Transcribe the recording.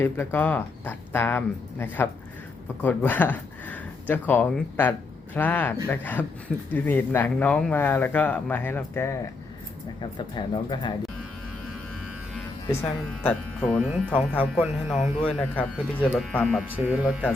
ลิปแล้วก็ตัดตามนะครับ ปรากฏว่า เจ้าของตัดพลาดนะครับ หนีบหนังน้องมาแล้วก็มาให้เราแก้ นะครับแต่แผลน้องก็หายดี พี่ช่างตัดขนท้องเท้าก้นให้น้องด้วยนะครับ เพื่อที่จะลดความอับชื้นลดการ